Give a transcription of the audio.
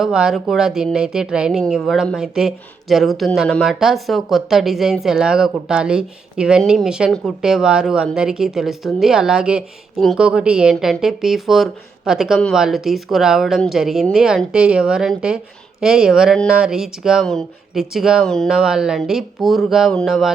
వారు కూడా దీన్నైతే ట్రైనింగ్ ఇవ్వడం అయితే జరుగుతుందన్నమాట. సో కొత్త డిజైన్స్ ఎలాగ కుట్టాలి, ఇవన్నీ మిషన్ కుట్టేవారు అందరికీ తెలుస్తుంది. అలాగే ఇంకొకటి ఏంటంటే P4 పథకం వాళ్ళు తీసుకురావడం జరిగింది. అంటే ఎవరంటే ఎవరన్నా రిచ్గా ఉన్న వాళ్ళండి, పూర్గా ఉన్న.